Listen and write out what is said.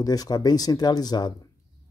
Poder ficar bem centralizado.